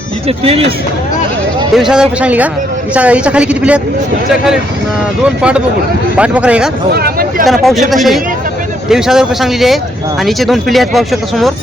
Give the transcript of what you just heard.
हिचे 23. 23,000 रुपये सांगली का? हिच्या खाली किती पिले आहेत? हिच्या खाली दोन पाट बघून. पाठ बकरा आहे का? त्यांना पाहू शकता शेळी 23,000 रुपये सांगलेली आहे आणि हिचे दोन पिले आहेत, पाहू शकता समोर.